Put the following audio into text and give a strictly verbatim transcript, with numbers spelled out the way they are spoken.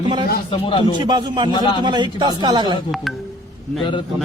तुम्हाला समोर आलो. तुमची बाजू मांडण्यासाठी तुम्हाला एक तास का लागलाय? होतो तर.